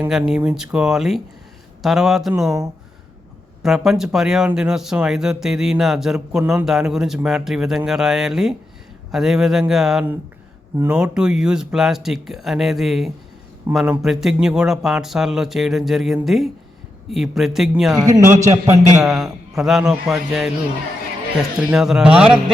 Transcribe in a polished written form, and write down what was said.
నియమించుకోవాలి. తర్వాతను ప్రపంచ పర్యావరణ దినోత్సవం 5వ తేదీన జరుపుకున్నాం. దాని గురించి మ్యాటర్ ఈ విధంగా రాయాలి. అదేవిధంగా no to use plastic అనేది మనం ప్రతిజ్ఞ కూడా పాఠశాలలో చేయడం జరిగింది. ఈ ప్రతిజ్ఞ నో చెప్పండి. ఇక్కడ ప్రధానోపాధ్యాయులు ఎస్ త్రినాథరావు గారు.